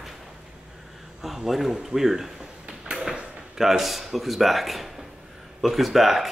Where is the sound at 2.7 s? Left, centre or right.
Centre.